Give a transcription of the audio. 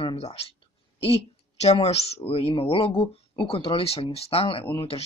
Nam zaštitu. I čemu još ima ulogu? U kontrolisanju stalne unutrašnje.